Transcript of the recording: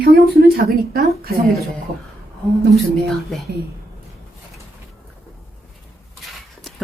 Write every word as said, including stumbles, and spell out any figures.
평형수는 작으니까 가성비도 네. 좋고 어, 너무 좋네요. 네. 예.